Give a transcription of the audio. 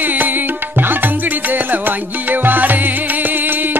நான் சுங்குடி சேலை வாங்கியே வாரேன்.